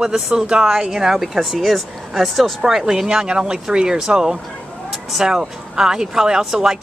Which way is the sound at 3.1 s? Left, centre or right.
Right.